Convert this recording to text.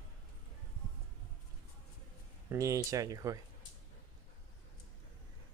捏一下也会。